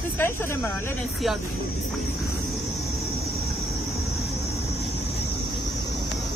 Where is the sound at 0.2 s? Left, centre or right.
Centre.